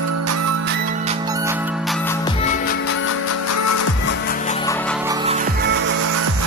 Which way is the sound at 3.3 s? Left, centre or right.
Left.